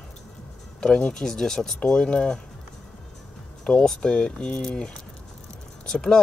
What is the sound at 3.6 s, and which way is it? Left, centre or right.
Speech, centre.